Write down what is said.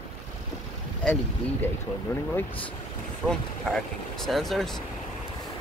LED daytime running lights, front parking sensors.